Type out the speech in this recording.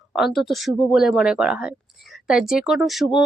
অন্তত শুভ বলে মনে করা হয়। তাই যে কোনো শুভ।